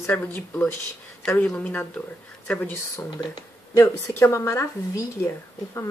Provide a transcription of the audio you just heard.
Serve de blush, serve de iluminador, serve de sombra. Meu, isso aqui é uma maravilha. Uma